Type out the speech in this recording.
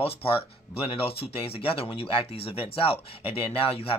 Most part, blending those two things together when you act these events out. And then now you have